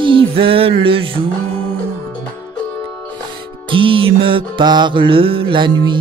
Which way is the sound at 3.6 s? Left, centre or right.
Right.